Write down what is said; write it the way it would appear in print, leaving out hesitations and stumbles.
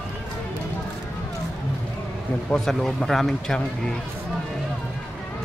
Yun po sa loob, maraming tiyanggi.